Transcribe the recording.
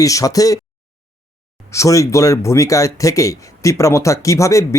সাথে শরিক দলের ভূমিকায় থেকে তিপ্রামথা কিভাবে।